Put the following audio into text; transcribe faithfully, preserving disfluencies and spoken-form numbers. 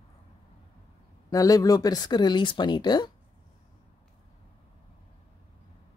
நல்லா இவ்வளோ பெருசுக்கு ரிலீஸ் பண்ணிவிட்டு.